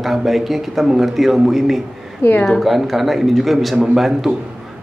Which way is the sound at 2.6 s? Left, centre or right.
Centre.